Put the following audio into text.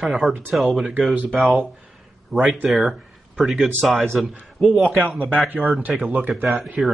Kind of hard to tell, but it goes about right there. Pretty good size, and we'll walk out in the backyard and take a look at that here.